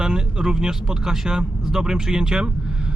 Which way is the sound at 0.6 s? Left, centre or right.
Right.